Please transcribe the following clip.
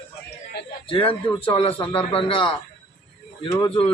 జయంతి ఉత్సవాల సందర్భంగా ఈరోజు.